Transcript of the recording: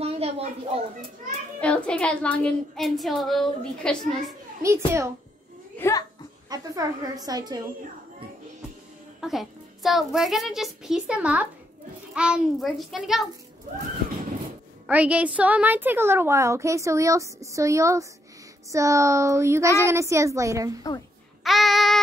Long that will be old. It'll take as long until it'll be Christmas. Me too. I prefer her side too. Okay, so we're gonna just piece them up, and we're just gonna go. All right, guys. So it might take a little while. Okay, so you guys are gonna see us later. Oh wait.